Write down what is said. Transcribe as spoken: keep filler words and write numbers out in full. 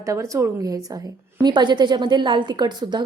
हातावर चोळून घ्यायचं आहे. मी पाहिजे त्याच्यामध्ये लाल तिखटसुद्धा.